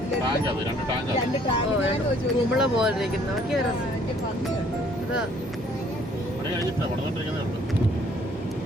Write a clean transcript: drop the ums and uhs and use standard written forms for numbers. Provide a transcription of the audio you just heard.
Tank അത് രണ്ട് tank. രണ്ട് ടാങ്ക്. ഓ, കുമിള പോലെ ഇരിക്കുന്നു. നോക്കിയാ രസം. അതാ. പണി കഴിഞ്ഞിട്ടാ പണിതോണ്ടിരിക്കുന്നേ ഉള്ളൂ.